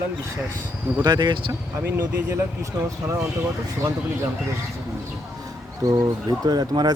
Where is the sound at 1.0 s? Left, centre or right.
Right.